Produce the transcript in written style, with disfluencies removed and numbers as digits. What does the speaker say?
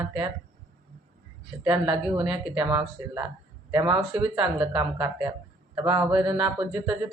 म्हणतात त्यांना घेऊन या की त्या मावशीला. त्या मावशी बी चांगलं काम करतात. तर भावा बहिणींना आपण जिथं जिथं.